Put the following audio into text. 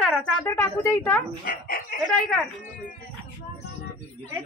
चादर टाकू दे इथं. हे टायगर.